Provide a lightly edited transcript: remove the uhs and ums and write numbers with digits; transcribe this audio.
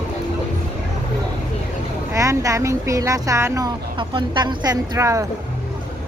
Ayan, daming pila sa ano, papuntang Central.